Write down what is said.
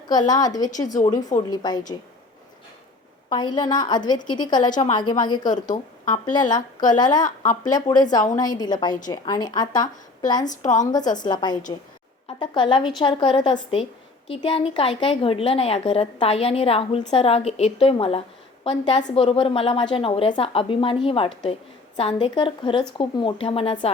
कला अद्वैतची जोडी फोडली पाहिजे. पाहिलं ना अद्वैत किती कलाच्या मागे मागे करतो. आपल्याला कलाला आपल्या पुढे जाऊ नाही दिलं पाहिजे आणि आता प्लॅन स्ट्रॉंगच असला पाहिजे. आता कला विचार करत असते, किती आणि काय काय घडलं ना या घरात. ताई आणि राहुलचा राग येतोय मला, पण त्याचबरोबर मला माझ्या नवऱ्याचा अभिमानही वाटतोय. चांदेकर खरंच खूप मोठ्या मनाचा.